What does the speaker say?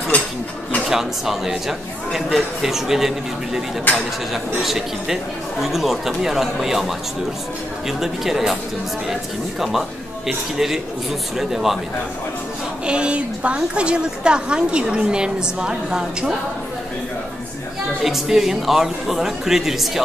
Networking imkanı sağlayacak hem de tecrübelerini birbirleriyle paylaşacakları şekilde uygun ortamı yaratmayı amaçlıyoruz. Yılda bir kere yaptığımız bir etkinlik ama etkileri uzun süre devam ediyor. Bankacılıkta hangi ürünleriniz var daha çok? Experian ağırlıklı olarak kredi riski.